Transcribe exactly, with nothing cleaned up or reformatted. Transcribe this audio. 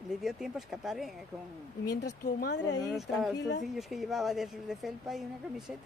Le dio tiempo a escapar eh, con, Y mientras tu madre ahí con unos tranquila. Calzoncillos que llevaba de esos de felpa y una camiseta.